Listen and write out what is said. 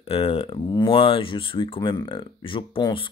Moi, je suis quand même, je pense.